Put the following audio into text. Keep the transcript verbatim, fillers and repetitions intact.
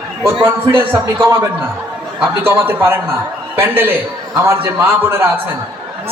ওর confidence আপনি কমাবেন না, আপনি কমাতে পারেন না। প্যান্ডেলে আমার যে মা বোনেরা আছেন।